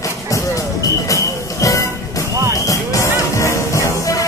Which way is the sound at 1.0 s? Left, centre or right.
Left.